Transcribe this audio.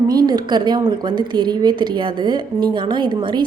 மீன் இருக்கிறதே அவங்களுக்கு வந்து தெரியவே தெரியாது. நீங்கள் ஆனால் இது மாதிரி.